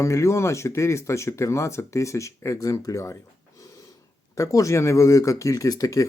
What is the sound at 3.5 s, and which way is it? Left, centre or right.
Snort, left.